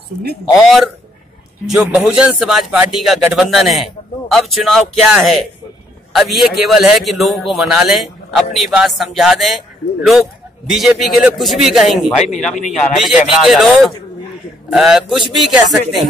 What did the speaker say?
और जो बहुजन समाज पार्टी का गठबंधन है, अब चुनाव क्या है, अब ये केवल है कि लोगों को मना लें, अपनी बात समझा दें। लोग बीजेपी के लिए कुछ भी कहेंगे, भाई मेरा भी नहीं आ रहा है, बीजेपी के लोग कुछ भी कह सकते हैं।